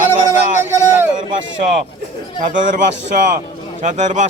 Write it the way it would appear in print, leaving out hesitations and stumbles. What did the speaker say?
7500, 7500, 7500।